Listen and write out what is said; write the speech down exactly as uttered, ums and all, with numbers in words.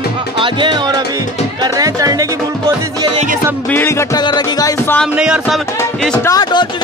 आगे और अभी कर रहे हैं चढ़ने की फुल कोशिश। ये देखिए सब भीड़ इकट्ठा कर रखी गाइस सामने ही और सब स्टार्ट हो चुके।